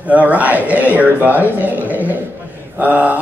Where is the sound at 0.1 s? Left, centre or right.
Right.